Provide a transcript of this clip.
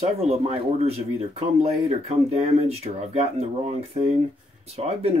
Several of my orders have either come late or come damaged, or I've gotten the wrong thing. So I've been